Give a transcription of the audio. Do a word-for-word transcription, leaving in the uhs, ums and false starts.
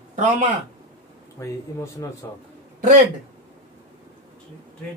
Trauma. वही emotional shock. Trade. Trade.